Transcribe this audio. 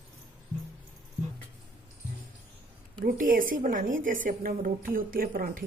रोटी ऐसी बनानी है जैसे अपना रोटी होती है पराठे।